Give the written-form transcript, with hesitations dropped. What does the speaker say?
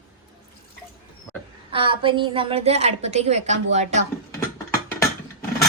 അപ്പൊ ഇനി നമ്മളിത് അടുപ്പത്തേക്ക് വെക്കാൻ പോവാ കേട്ടോ.